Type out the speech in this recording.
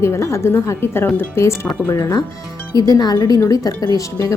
ಅದನ್ನು ಹಾಕಿ ಈ ಥರ ಒಂದು ಪೇಸ್ಟ್ ಮಾಡ್ಕೊಬಿಡೋಣ. ಇದನ್ನು ಆಲ್ರೆಡಿ ನೋಡಿ ತರಕಾರಿ ಎಷ್ಟು ಬೇಗ.